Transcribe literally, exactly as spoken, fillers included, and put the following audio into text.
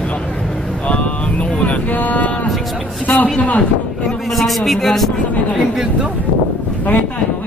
Um, nung una, six feet. South naman, sino pinakamalayo? Six feet, L Galing sa medal. Team build to. Tagaytay, okay.